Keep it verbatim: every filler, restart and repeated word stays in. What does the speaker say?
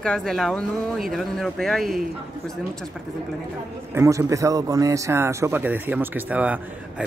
De la ONU y de la Unión Europea y pues de muchas partes del planeta. Hemos empezado con esa sopa que decíamos que estaba.